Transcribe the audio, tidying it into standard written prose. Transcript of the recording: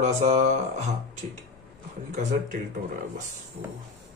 सा, हाँ ठीक है, हल्का सा टिल्ट हो रहा है बस वो।